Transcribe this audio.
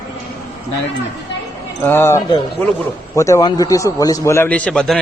બોલો બોલો. પોતે ઓન ડ્યુટી છું, પોલીસ બોલાવેલી છે બધાને.